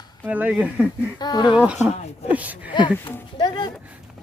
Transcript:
মেলাই ওরে বাবা।